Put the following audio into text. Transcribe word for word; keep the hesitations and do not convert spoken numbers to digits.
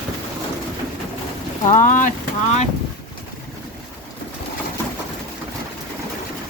আয় আয়।